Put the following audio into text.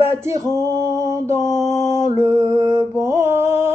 Bâtirons dans le bon.